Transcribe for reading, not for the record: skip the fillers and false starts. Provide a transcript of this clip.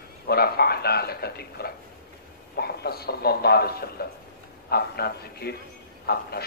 ওয়া রাফা'না লাকা যিকরাক। মুহাম্মদ সাল্লাল্লাহু আলাইহি সাল্লাম, আপনার জিকির, আপনার।